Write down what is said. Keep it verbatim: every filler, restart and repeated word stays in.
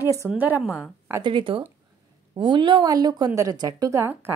సుందరమ్మ అతడితో, ఊళ్ళో వాళ్ళు కొందరు జట్టుగా.